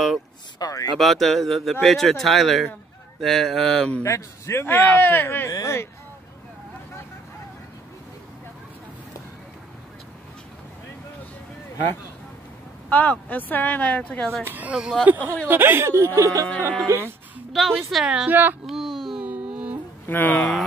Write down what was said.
Sorry. About the picture of Tyler. That that's Jimmy out there, man. Wait. Huh? Oh, and Sarah and I are together. We love each other. Don't we, Sarah? Yeah. Mm. No.